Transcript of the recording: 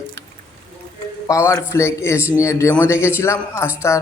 পাওয়ার ফ্লেক S নিয়ে demo দেখেছিলাম। আজ তার।